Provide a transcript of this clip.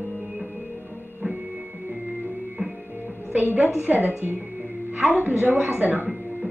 سيداتي سادتي، حالة الجو حسنة.